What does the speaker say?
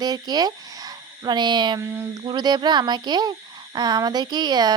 মানে গুরুদেবরা আমাদেরকে।